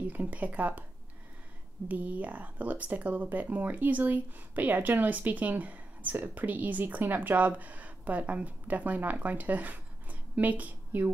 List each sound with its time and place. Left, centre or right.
0.0 s speech: right
1.9 s speech: right